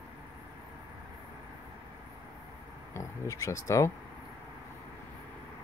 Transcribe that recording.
O, już przestał.